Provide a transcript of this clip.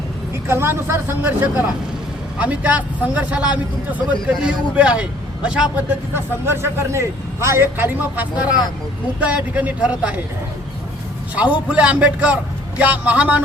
की कलमानुसार संघर्ष करा, आम्ही त्या संघर्षाला आम्ही तुमच्यासोबत कधीही उभे आहे. अशा पद्धतीचा संघर्ष करणे हा एक काळीमा फासणारा मुद्दा या ठिकाणी ठरत आहे. शाहू फुले आंबेडकर या महामानव.